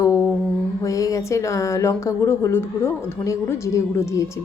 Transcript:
তো হয়ে গেছে। লঙ্কা গুঁড়ো, হলুদ গুঁড়ো, ধনে গুঁড়ো, জিরে গুঁড়ো দিয়েছি।